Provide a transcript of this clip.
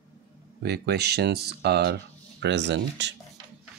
Where questions are present.